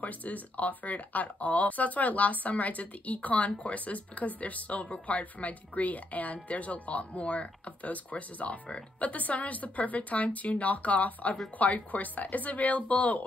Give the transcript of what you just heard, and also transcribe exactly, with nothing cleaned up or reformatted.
Courses offered at all. So that's why last summer I did the econ courses, because they're still required for my degree and there's a lot more of those courses offered. But the summer is the perfect time to knock off a required course that is available.